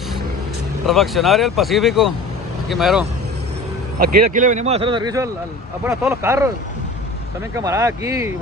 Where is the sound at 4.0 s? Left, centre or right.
Right; by 6.5 s centre.